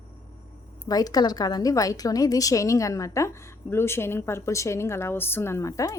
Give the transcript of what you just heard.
White colour కాదండి, వైట్లోనే ఇది shining అనమాట. Blue shining, purple shining అలా వస్తుందన్నమాట.